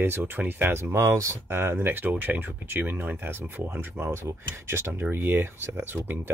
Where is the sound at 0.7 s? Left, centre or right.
Right.